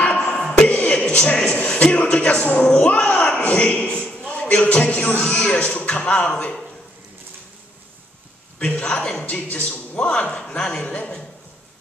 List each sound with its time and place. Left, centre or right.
0.0 s music: left
0.4 s a sound: centre
0.7 s music: left
1.0 s a man's voice: left
4.3 s a sound: left
4.6 s speech: left
8.5 s speech: left